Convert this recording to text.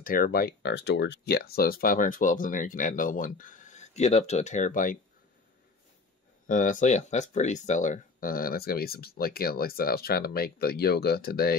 Terabyte or storage. Yeah, so there's 512 in there. You can add another one, get up to a terabyte. So yeah, that's pretty stellar. That's gonna be some, like, you know, like I said, I was trying to make the yoga today.